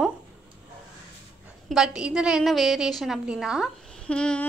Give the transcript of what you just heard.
but இதில் என்ன variation அப்படின்னா,